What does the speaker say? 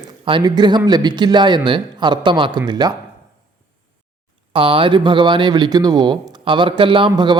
അനുഗ്രഹം ലഭിക്കില്ല എന്ന് അർത്ഥമാക്കുന്നില്ല. ആര് ഭഗവാനെ വിളിക്കുന്നുവോ അവർക്കെല്ലാം ഭഗവാൻ.